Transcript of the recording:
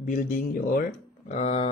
Building your